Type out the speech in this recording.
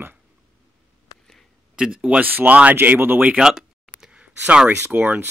Was Slodge able to wake up? Sorry, Scorn.